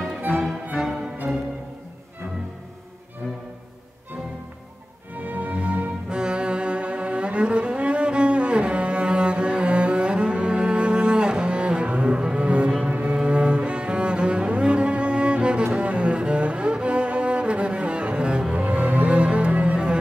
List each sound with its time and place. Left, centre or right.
0.3 s music: centre
5.1 s music: right
6.0 s cello: right
18.5 s music: right